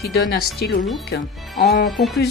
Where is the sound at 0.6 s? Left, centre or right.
Left.